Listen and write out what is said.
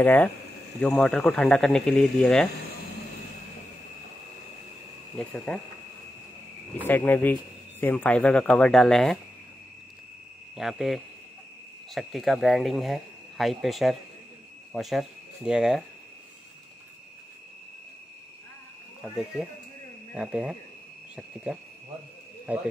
गया, जो मोटर को ठंडा करने के लिए दिया गया, देख सकते हैं। इस साइड में भी सेम फाइबर का कवर डाले हैं। यहाँ पे शक्ति का ब्रांडिंग है, high pressure washer दिया गया। अब देखिए यहाँ पे है शक्ति का हाई प्रेशर।